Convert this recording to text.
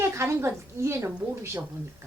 가는 건 이해는 모르셔 보니까.